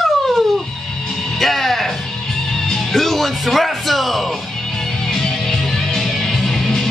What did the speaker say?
Woo! Yeah! Who wants to wrestle?